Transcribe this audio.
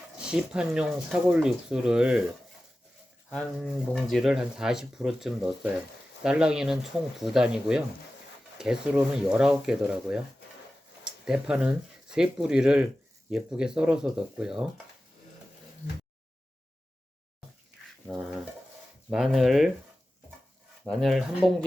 시판용 사골 육수를 한 봉지를 한 40%쯤 넣었어요. 딸랑이는 총 2단이고요. 개수로는 19개더라고요. 대파는 3뿌리를 예쁘게 썰어서 넣었고요. 마늘 한 봉지.